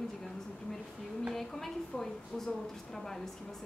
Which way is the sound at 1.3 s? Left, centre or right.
Centre.